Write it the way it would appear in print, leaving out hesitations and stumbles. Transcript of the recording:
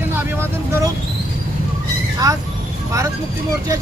यांना अभिवादन करून आज भारत मुक्ती मोर्चाचे.